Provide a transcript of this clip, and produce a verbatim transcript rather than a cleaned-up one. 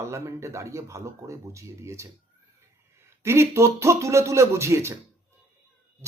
পার্লামেন্টে দাঁড়িয়ে ভালো করে বুঝিয়ে দিয়েছেন। তিনি তথ্য তুলে তুলে বুঝিয়েছেন।